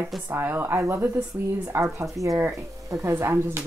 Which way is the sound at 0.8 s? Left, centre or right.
Right.